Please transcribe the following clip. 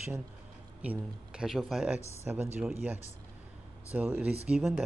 In Casio 5X70EX. So it is given that